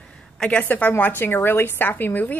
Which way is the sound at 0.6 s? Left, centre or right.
Left.